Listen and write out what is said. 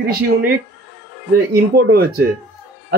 Unit import হয়েছে।